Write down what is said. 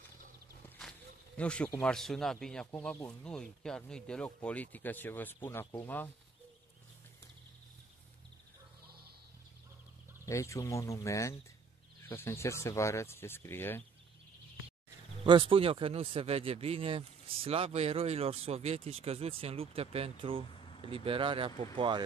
Nu știu cum ar suna bine acum, bun, chiar nu-i deloc politică ce vă spun acum. E aici un monument și o să încerc să vă arăt ce scrie. Vă spun eu că nu se vede bine. Slavă eroilor sovietici căzuți în luptă pentru eliberarea popoarelor.